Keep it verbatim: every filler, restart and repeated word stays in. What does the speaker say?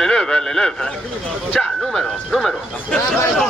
Le nove, le nove. Ciao, numero, numero.